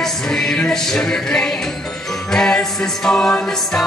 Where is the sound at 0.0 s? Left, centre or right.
Centre.